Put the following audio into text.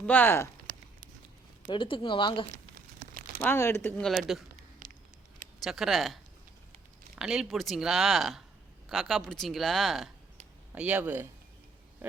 பா எடுத்துக்குங்க, வாங்க வாங்க எடுத்துக்குங்க லட்டு. சக்கரை அணில் பிடிச்சிங்களா? காக்கா பிடிச்சிங்களா? ஐயாவு.